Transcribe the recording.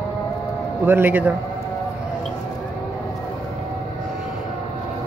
उधर लेके जा।